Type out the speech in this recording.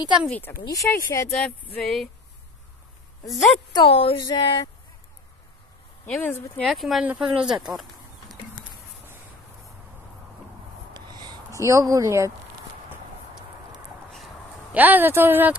Witam, witam. Dzisiaj siedzę w Zetorze. Nie wiem zbytnio jakim, ale na pewno Zetor. I ogólnie ja Zetor rzadko.